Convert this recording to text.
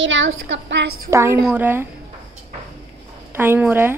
रहा उसका password. Time हो रहा है, टाइम हो रहा है।